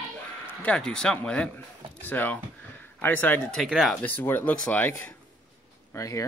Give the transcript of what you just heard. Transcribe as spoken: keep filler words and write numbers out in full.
You gotta do something with it. So I decided to take it out. This is what it looks like right here.